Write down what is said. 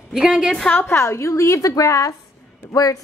You're going to get pow pow. You leave the grass where it's